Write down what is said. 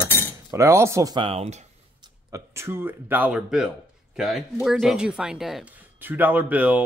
But I also found a $2 bill, okay? Where did you find it? $2 bill.